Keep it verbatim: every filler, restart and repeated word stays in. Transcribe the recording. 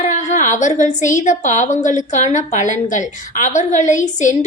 மாறாக அவர்கள் செய்த பாவங்களுக்கான பலன்கள் அவர்களை சென்று.